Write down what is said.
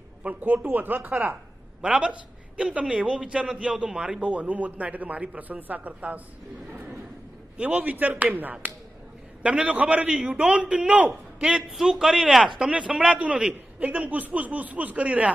પણ ખોટું અથવા ખરાબ, બરાબર છે? કેમ તમને એવો વિચાર નથી આવતો, મારી બહુ અનુમોદના એટલે કે મારી પ્રશંસા કરતા હશે? એવો વિચાર કેમ ના આવે? તમને તો ખબર હતી, you don't know કે શું કરી રહ્યા છે, તમને સંભળાતું નથી, એકદમ ઘુસપુસ ઘુસપુસ કરી રહ્યા.